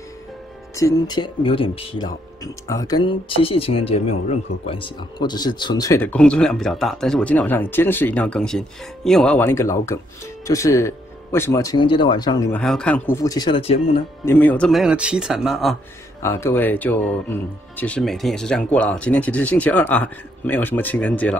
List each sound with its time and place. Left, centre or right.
0.7 s speech: centre
12.5 s speech: centre; by 13.7 s left
14.2 s speech: centre
16.2 s speech: centre